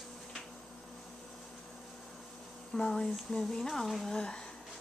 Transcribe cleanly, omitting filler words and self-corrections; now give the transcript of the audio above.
Molly's moving all the